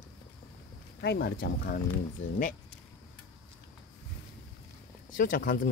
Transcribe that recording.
はい、まるちゃんも缶詰。しおちゃん缶詰。